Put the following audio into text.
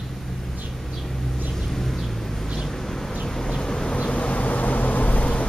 (no speech)